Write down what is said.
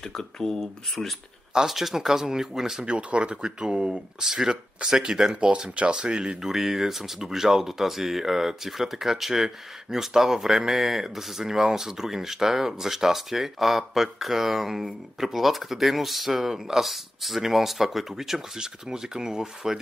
Като солист? Аз, честно казано, никога не съм бил от хората, които свирят всеки ден по 8 часа или дори съм се доближавал до тази цифра, така че ми остава време да се занимавам с други неща, за щастие. А пък преподавателската дейност, аз се занимавам с това, което обичам, класическата музика, но в един